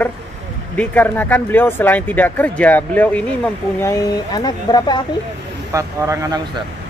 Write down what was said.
Dikarenakan beliau selain tidak kerja, beliau ini mempunyai anak berapa, Afi? 4 orang anak, Ustaz.